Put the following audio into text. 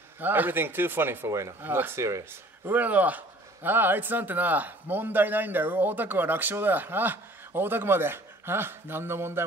Everything too funny for Ueno. Not serious. 上野は、ああ、あいつなんてな、問題ないんだよ。大田区は楽勝だ。ああ、大田区まで、ああ、何の問題。